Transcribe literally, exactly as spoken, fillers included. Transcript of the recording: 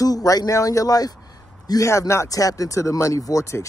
Right now in your life, you have not tapped into the money vortex.